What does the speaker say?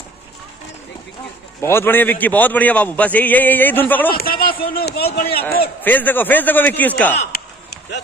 बहुत बढ़िया विक्की, बहुत बढ़िया बाबू, बस यही यही यही धुन पकड़ो। सोनू बहुत बढ़िया। फेस देखो, फेस देखो विक्की उसका।